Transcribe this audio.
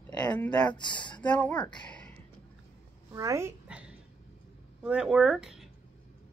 And that'll work. Right? Will that work?